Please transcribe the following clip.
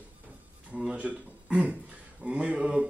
Значит, мы